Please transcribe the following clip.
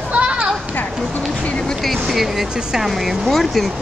Так, мы получили вот эти самые boarding.